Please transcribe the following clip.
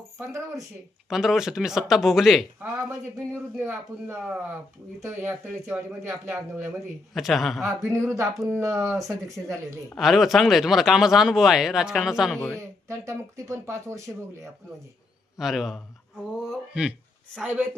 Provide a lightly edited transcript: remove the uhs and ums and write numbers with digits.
15 वर्षे. 15 वर्ष तुम्ही सत्ता भोगले. हा, म्हणजे बिनविरोध आपण इथं या तळेच्या वाडीमध्ये, आपल्या आजनवळ्यामध्ये. अच्छा, हां हां. हा, बिनविरोध आपण सदस्य झालेले. अरे वा, चांगलं आहे. तुम्हाला कामाचा अनुभव आहे, राजकारणाचा अनुभव आहे. आणि तंटामुक्ती पण 5 वर्षे भोगले आपण म्हणजे. अरे वा वा. हो. हं. साहेब आहेत.